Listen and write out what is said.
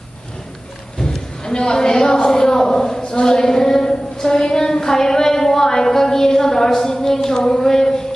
안녕하세요. 안녕하세요. 저희는 가위바위보와 알까기에서 나올 수 있는 경우의.